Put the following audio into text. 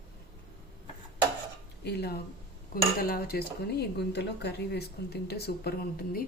ఇలా గుంతలాగా చేసుకొని ఈ గుంతలో కర్రీ వేసుకొని తింటే సూపర్గా ఉంటుంది.